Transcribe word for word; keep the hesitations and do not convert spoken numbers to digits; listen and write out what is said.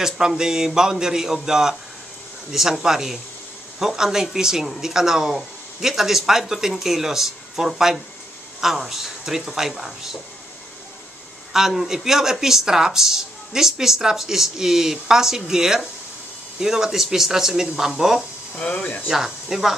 From the boundary of the the sanctuary, hook and line fishing, they can now get at least five to ten kilos for five hours, three to five hours. And if you have a fish traps, this fish traps is a passive gear. You know what is fish traps made of bamboo? Oh, yes. Yeah, di ba?